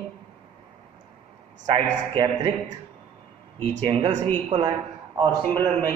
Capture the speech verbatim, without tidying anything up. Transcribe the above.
Sides के अतिरिक्त each angles भी इक्वल हैं। और सिमिलर में।